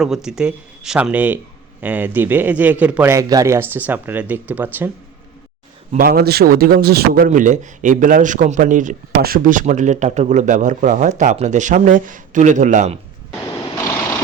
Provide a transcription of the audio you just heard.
পরবর্তীতে সামনে দিবে। এই যে একের পর এক গাড়ি আসতেছে, আপনারা দেখতে পাচ্ছেন। বাংলাদেশের অধিকাংশ সুগার মিলে এই বেলারুশ কোম্পানির 520 মডেলের ট্রাক্টরগুলো ব্যবহার করা হয়, তা আপনাদের সামনে তুলে ধরলাম।